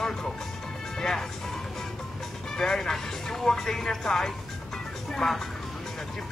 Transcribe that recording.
Circles. Yes. Very nice. You work the inner thigh, but in a deep.